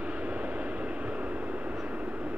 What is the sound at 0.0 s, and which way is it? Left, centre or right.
Vehicle, right.